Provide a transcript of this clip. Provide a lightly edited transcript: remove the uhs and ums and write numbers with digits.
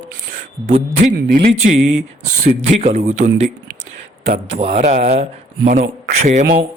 బుద్ధి నిలిచి సిద్ధి కలుగుతుంది. తద్వారా మనం క్షేమం.